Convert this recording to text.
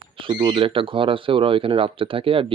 শুধু ওদের একটা ঘর আছে, ওরা ওইখানে রাত্রে থাকে আর।